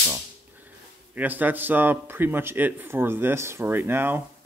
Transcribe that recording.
So I guess that's pretty much it for this for right now.